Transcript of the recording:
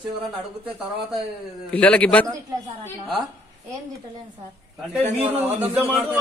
ఎవరన్నా అడిగితే తర్వాత పిల్లలకి ఇబ్బంది. తిట్టలేదు సార్, అట్లా ఏం తిట్టలేను సార్. అంటే మీరు నిజమంటూ.